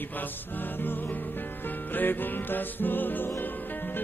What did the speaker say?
Pasado, preguntas solo.